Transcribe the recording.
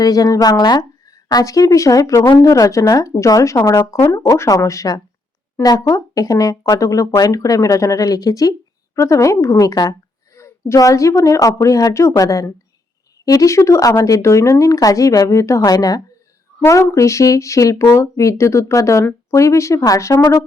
Channel Bangla. আজকের বিষয় প্রবন্ধ রচনা, জল সংরক্ষণ ও সমস্যা। দেখো, এখানে কতগুলো পয়েন্ট করে আমি রচনাটা লিখেছি। প্রথমে ভূমিকা। জল জীবনের অপরিহার্য উপাদান। এটি শুধু আমাদের দৈনন্দিন কাজেই ব্যবহৃত হয় না, বরং কৃষি, শিল্প, বিদ্যুৎ উৎপাদন, পরিবেশের ভারসাম্য।